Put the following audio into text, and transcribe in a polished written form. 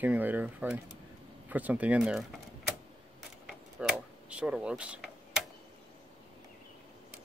Accumulator, if I put something in there. Well, sort of works.